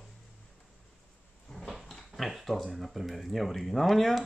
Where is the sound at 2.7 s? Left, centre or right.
Centre.